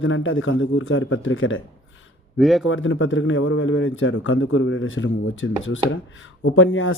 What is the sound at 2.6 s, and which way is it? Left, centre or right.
A man's voice, left.